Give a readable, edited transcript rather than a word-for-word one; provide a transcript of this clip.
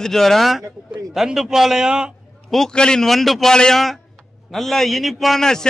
வரேன். தண்டுப்பாளையம் பூக்களின் வண்டுப்பாளையம், நல்ல இனிப்பான.